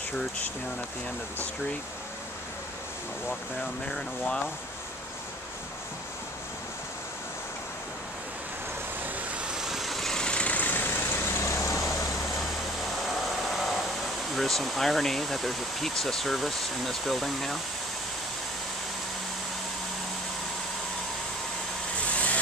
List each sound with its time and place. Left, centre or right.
3.8 s speech: centre
9.1 s vehicle: right
9.6 s vehicle: centre
10.2 s vehicle: left
11.2 s vehicle: left
11.6 s vehicle: left
13.0 s speech: centre
22.1 s vehicle: left